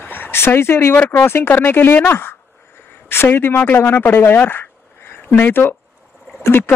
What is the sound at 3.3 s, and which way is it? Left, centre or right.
Speech, left.